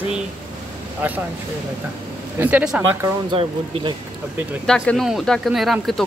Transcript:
Three, I thought like that. Interesant. Macarons would be like a bit like Dacă nu eram cât o